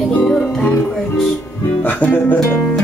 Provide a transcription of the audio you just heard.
I can do it backwards.